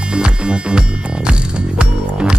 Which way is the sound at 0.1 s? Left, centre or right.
Right.